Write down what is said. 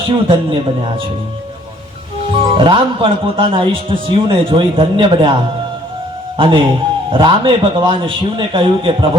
શિવ ધન્ય બન્યા છે. રામ પણ પોતાના ઈષ્ટ શિવને જોઈ ધન્ય બન્યા અને રામે ભગવાન શિવને કહ્યું કે પ્રભુ.